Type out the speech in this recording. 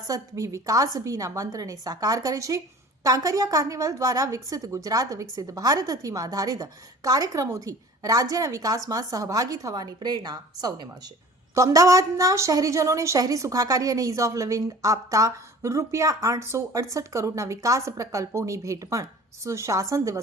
વિરાસત ભી વિકાસ ભીના મંત્રને સાકાર કરે છે. કાંકરિયા કાર્નિવલ દ્વારા વિકસિત ગુજરાત, વિકસિત ભારત થીમ આધારિત કાર્યક્રમોથી રાજ્યના વિકાસમાં સહભાગી થવાની પ્રેરણા સૌને મળશે. તો અમદાવાદના શહેરીજનોને શહેરી સુખાકારી અને ease of living આપતા રૂપિયા 868 કરોડના વિકાસ પ્રકલ્પોની ભેટ પણ સુશાસન દિવસ.